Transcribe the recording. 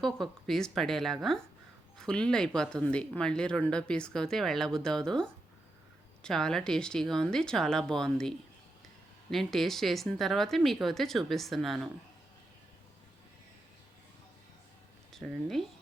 ఒక్కొక్క పీస్ పడేలాగా ఫుల్ అయిపోతుంది. మళ్ళీ రెండో పీస్కి అయితే వెళ్ళబుద్ధి అవ్వదు. చాలా టేస్టీగా ఉంది, చాలా బాగుంది. నేను టేస్ట్ చేసిన తర్వాతే మీకు అయితే చూపిస్తున్నాను. చూడండి.